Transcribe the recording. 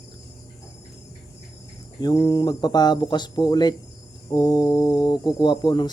Yung magpapabukas po ulit o kukuha po ng